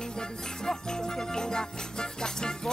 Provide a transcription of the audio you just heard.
De bizcochos que cura.